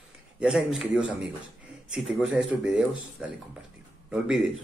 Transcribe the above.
Ya saben, mis queridos amigos, si te gustan estos videos, dale compartir. No olvides.